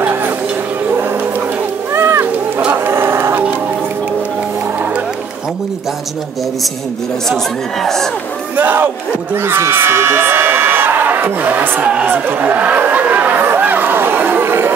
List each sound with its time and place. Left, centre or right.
0.0 s a sound: right
2.0 s cat: right
2.7 s livestock: right
7.8 s speech: centre
8.5 s speech: right
11.8 s speech: right
12.1 s speech: right
13.6 s chatter: right